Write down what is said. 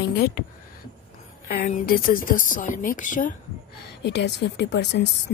It. And this is the soil mixture. It has 50%